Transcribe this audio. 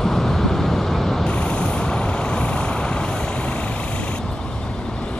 (no speech)